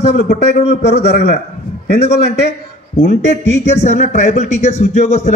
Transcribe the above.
సభలు బుట్టాయిగూడెంలో ఇప్పటివరకు జరగలే. ఎందువల్లంటే ఉంటే టీచర్స్ ఏమైనా ట్రైబల్ టీచర్స్ ఉద్యోగస్తులు.